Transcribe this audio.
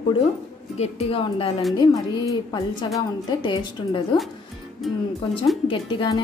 ఇప్పుడు గట్టిగా ఉండాలండి, మరీ పల్చగా ఉంటే టేస్ట్ ఉండదు. కొంచెం గట్టిగానే.